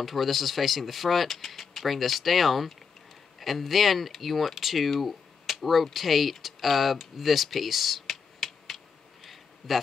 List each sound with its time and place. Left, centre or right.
0.0 s speech: centre
5.0 s a sound: centre
5.9 s speech: centre
6.4 s computer keyboard: centre